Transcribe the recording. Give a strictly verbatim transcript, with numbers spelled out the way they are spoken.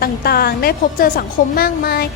ต่างๆ ได้พบเจอสังคมมากมาย